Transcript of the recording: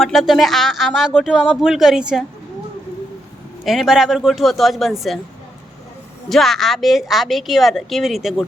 મતલબ તમે આમાં ગોઠવવામાં ભૂલ કરી છે. એને બરાબર ગોઠવો તો જ બનશે. જો આ બે કેવી રીતે ગોઠ?